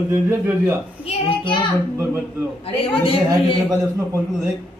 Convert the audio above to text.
दे दिया, दे दिया। ये है क्या? अरे वो देख है कितने पहले उसमें खोल के तो देख।